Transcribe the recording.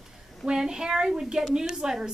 When Harry would get newsletters.